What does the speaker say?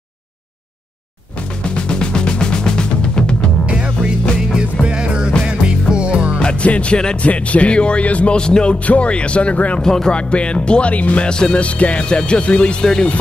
Everything is better than before. Attention, attention. Peoria's most notorious underground punk rock band, Bloody Mess and the Scabs, have just released their new